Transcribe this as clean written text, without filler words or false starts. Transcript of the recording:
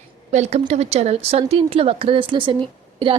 Welcome to our channel. సొంత ఇంట్లో వక్రదశలో శని.